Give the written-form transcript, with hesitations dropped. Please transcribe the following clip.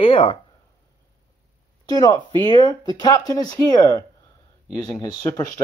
Air. Do not fear, the captain is here! Using his super strength.